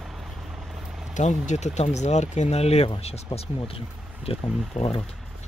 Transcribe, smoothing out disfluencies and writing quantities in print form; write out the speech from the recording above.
Там где-то там за аркой налево. Сейчас посмотрим, где там поворот.